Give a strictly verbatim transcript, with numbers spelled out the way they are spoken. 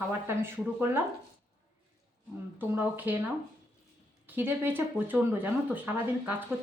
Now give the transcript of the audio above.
খাবারটা আমি শুরু করলাম, তোমরাও খেয়ে নাও। খিদে পেয়েছে প্রচণ্ড, জানো তো, সারাদিন কাজ করতে।